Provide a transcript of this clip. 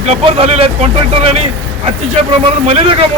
गब्बर झालेले आहेत. कॉन्ट्रॅक्टरांनी अतिशय प्रमाणात मलेरिया.